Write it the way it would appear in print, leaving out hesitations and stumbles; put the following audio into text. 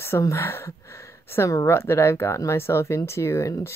some rut that I've gotten myself into, and